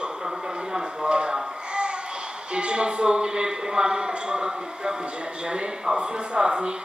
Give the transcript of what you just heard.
Opravdu ta rodina nezvládá. Většinou jsou těmi primárními pečovatelkami ženy a 80 z nich.